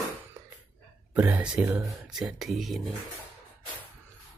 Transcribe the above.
berhasil jadi gini.